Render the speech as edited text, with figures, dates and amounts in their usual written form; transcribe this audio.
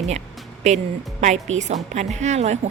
เนี่ยเป็นปลายปี